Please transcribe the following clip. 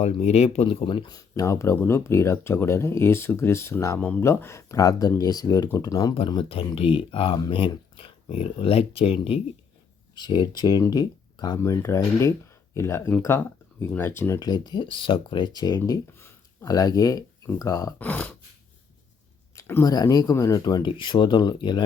మీరే పొందుకోమని నా ప్రభును ప్రియరక్షకుడైన యేసుక్రీస్తు నామంలో ప్రార్థన చేసి వేడుకుంటున్నాం పరమ తండ్రి, ఆమేన్. మీరు లైక్ చేయండి, షేర్ చేయండి, కామెంట్ రాయండి. ఇలా ఇంకా మీకు నచ్చినట్లయితే సబ్స్క్రైబ్ చేయండి. అలాగే ఇంకా మరి అనేకమైనటువంటి శోధనలు ఎలా.